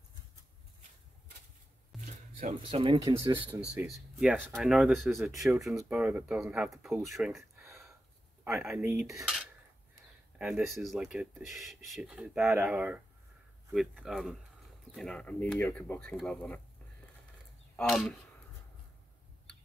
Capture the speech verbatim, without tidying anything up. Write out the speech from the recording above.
Some, some inconsistencies. Yes, I know this is a children's bow that doesn't have the pull strength I, I need, and this is like a sh sh bad arrow with um, you know, a mediocre boxing glove on it. Um.